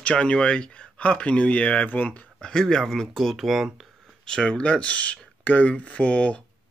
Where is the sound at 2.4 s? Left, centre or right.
Centre.